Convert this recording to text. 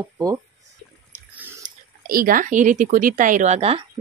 ಉಪ್ಪು. ಈಗ ಈ ರೀತಿ ಕುದೀತಾ ಇರುವಾಗ.